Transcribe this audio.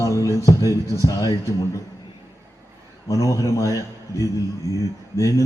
ആളുകളെയും സഹകരിച്ചും സഹായിച്ചുമുണ്ട് മനോഹരമായ രീതിയിൽ ഈ ദൈനംദിന.